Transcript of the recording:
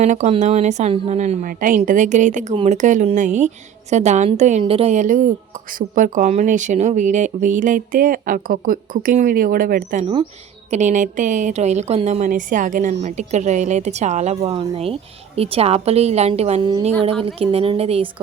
ఏమైనా కొందాం అనేసి అంటున్నాను అనమాట. ఇంటి దగ్గర అయితే గుమ్మడికాయలు ఉన్నాయి. సో దాంతో ఎండు రొయ్యలు సూపర్ కాంబినేషను. వీలైతే కుకింగ్ వీడియో కూడా పెడతాను. ఇక నేనైతే రొయ్యలు కొందాం అనేసి ఆగాను అనమాట. ఇక్కడ రొయ్యలు అయితే చాలా బాగున్నాయి. ఈ చేపలు ఇలాంటివన్నీ కూడా వీళ్ళు కింద నుండే.